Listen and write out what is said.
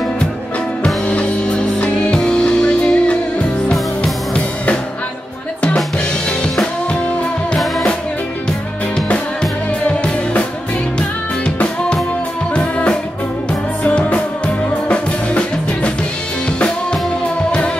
I just wanna sing my new song. I don't wanna sound like everybody. I wanna make my own song. Yes, just sing.